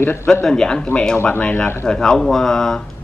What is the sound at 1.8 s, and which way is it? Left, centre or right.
Speech, centre.